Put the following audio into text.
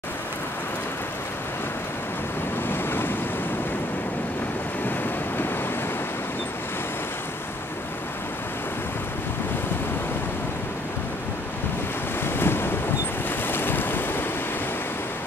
(no speech)